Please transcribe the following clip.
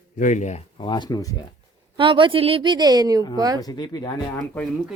જોઈ લે, વાંસનું છે. હા, પછી લીપી દે એની ઉપર. પછી લીપી દે, આને આમ કરીને મૂકી.